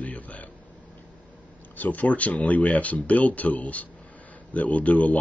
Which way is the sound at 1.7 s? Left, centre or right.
Left.